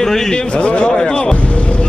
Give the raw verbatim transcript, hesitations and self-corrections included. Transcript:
Ми дивимося.